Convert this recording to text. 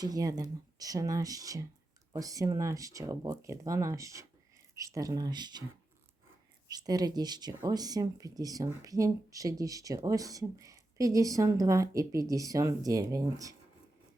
1, 13, 18, oboki 12, 14, 48, 55, 38, 52 i 59.